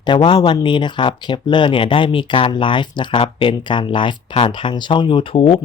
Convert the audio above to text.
แต่ว่าวันนี้นะครับ Kep1er เนี่ยได้มีการไลฟ์นะครับเป็นการไลฟ์ผ่านทางช่อง YouTube.